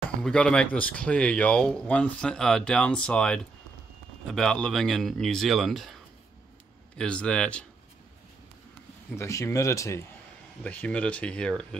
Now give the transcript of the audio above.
We got to make this clear, y'all. One downside about living in New Zealand is that the humidity here.